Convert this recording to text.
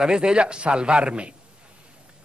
Través de ella salvarme.